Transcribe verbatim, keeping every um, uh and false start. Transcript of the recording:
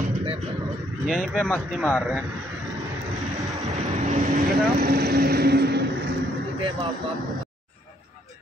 यहीं पे मस्ती मार रहे हैं।